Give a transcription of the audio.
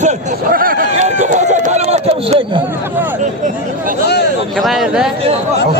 Erkin Xo'ja Karim aka ushlangan. Kim qayerda?